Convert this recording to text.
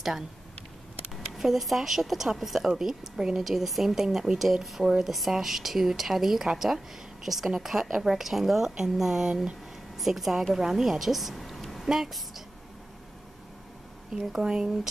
Done. For the sash at the top of the obi, we're going to do the same thing that we did for the sash to tie the yukata. Just going to cut a rectangle and then zigzag around the edges. Next, you're going